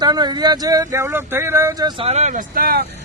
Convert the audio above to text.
Area છે, develop થઈ રહ્યો છે, સારા રસ્તા.